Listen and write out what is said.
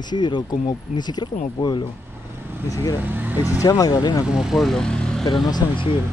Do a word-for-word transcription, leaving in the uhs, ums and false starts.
Isidro, como, ni siquiera como pueblo, ni siquiera existía Magdalena como pueblo, pero no San Isidro.